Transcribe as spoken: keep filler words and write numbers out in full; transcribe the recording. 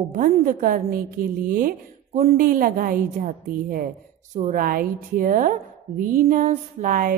बंद करने के लिए कुंडी लगाई जाती है। So write here Venus fly.